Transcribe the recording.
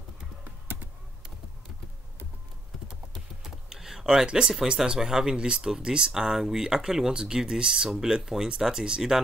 All right, let's say for instance we're having list of this and we actually want to give this some bullet points, that is either